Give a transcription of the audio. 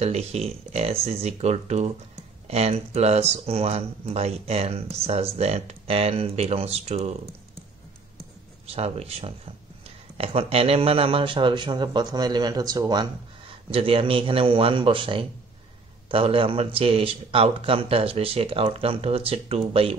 লিখি S is equal to n plus 1 by n such that n belongs to স্বাভাবিক সংখ্যা। এখন n এর মান আমার স্বাভাবিক সংখ্যা প্রথম এলিমেন্ট হচ্ছে 1। যদি আমি এখানে 1 বসাই তাহলে আমার যে আউটকামটা আসবে সে আউটকামটা হচ্ছে 2 বাই।